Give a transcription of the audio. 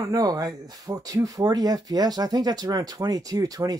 Don't know, 240 FPS? I think that's around 22, 20.